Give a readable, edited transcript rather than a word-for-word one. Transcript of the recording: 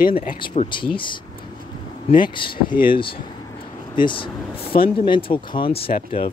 The expertise. Next is this fundamental concept of